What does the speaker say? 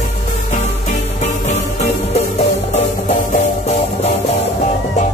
(no speech)